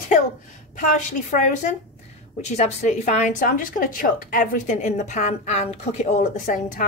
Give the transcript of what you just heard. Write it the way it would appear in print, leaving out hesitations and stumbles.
Still partially frozen, which is absolutely fine. So I'm just going to chuck everything in the pan and cook it all at the same time.